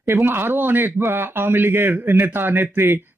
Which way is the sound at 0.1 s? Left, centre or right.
Right.